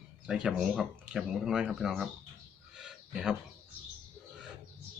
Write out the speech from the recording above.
ใส่แคบหมูครับแคบหมูทั้งน้อยครับพี่น้องครับ นี่ครับ